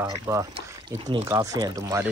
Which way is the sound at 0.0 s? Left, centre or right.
Centre.